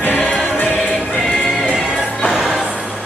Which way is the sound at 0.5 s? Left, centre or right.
Left.